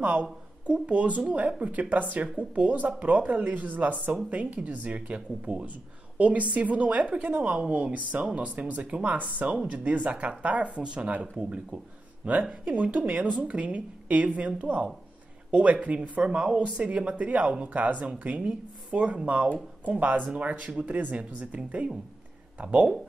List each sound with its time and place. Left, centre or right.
0.0 s a woman's voice: right
9.0 s speech: right
9.6 s speech: right
9.9 s speech: right
10.8 s speech: right
11.1 s speech: right